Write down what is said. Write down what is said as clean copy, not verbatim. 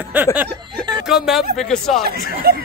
Come up bigger songs.